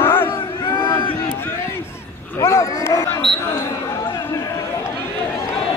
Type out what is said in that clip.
What up?